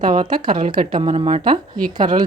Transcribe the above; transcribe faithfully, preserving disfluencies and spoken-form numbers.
తర్వాత కర్రలు కట్టామన్నమాట. ఈ కర్రలు.